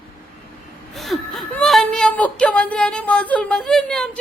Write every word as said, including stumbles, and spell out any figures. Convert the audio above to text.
माननीय मुख्यमंत्री आणि महसूल मंत्र्यांनी आमची.